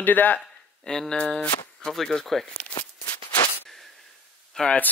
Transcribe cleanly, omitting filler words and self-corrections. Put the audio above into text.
Do that, and hopefully it goes quick.